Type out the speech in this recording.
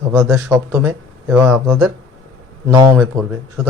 আপনাদের সপ্তমে এবং আপনাদের নবমে পড়বে। সুতরাং।